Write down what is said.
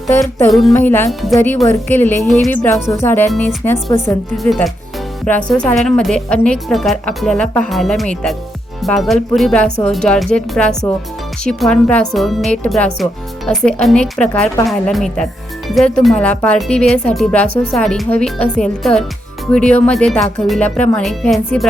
तर तरुण महिला जरी वर्क केलेले हेवी ब्रासो साड्या नेसण्यास पसंती देतात. ब्रासो साड्यांमध्ये अनेक प्रकार आपल्याला पाहायला मिळतात. Bhagalpuri brasso, georgette brasso, chiffon brasso, net brasso असे अनेक प्रकार पाहायला मिळतात. जर तुम्हाला पार्टीवेअरसाठी ब्रासो साडी हवी असेल तर व्हिडिओमध्ये दाखविल्याप्रमाणे फॅन्सी.